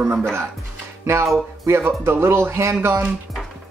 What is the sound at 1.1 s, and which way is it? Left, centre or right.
Speech, right.